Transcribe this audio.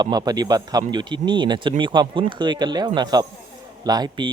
มาปฏิบัติธรรมอยู่ที่นี่นะจนมีความคุ้นเคยกันแล้วนะครับ หลายปี